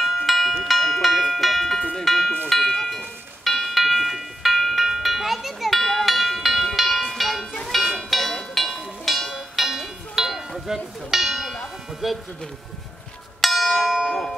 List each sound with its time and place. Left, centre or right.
0.3 s music: centre
1.8 s music: left
2.0 s music: centre
12.0 s speech: centre
13.4 s church bell: centre